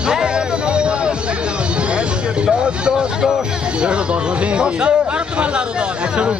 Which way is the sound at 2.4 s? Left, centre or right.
Right.